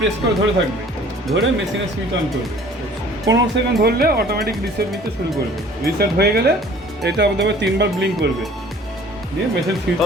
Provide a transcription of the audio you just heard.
Press করে ধরে থাকবে, ধরে মেশিনের সুইচ অন করবে। 15 সেকেন্ড ধরলে অটোমেটিক রিসেট নিতে শুরু করবে। রিসেট হয়ে গেলে এটা দেবে তিনবার ব্লিঙ্ক করবে, দিয়ে মেশিন সুইচ।